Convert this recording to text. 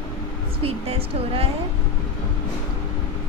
Speed test हो रहा है।